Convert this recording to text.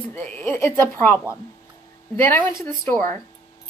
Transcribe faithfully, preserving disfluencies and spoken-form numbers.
It's a problem. Then I went to the store.